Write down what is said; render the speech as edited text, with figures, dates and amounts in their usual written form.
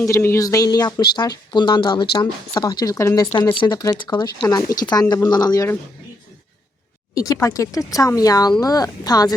İndirimi %50 yapmışlar. Bundan da alacağım. Sabah çocukların beslenmesine de pratik olur. Hemen iki tane de bundan alıyorum. İki pakette tam yağlı taze.